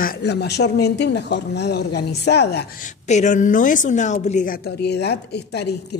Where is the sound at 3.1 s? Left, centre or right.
Left.